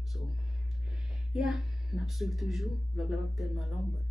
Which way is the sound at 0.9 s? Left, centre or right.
Centre.